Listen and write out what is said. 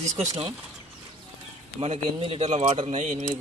తీసుకొచ్చినాం. మనకి 8 లీటర్ల వాటర్ ఉన్నాయి. 8.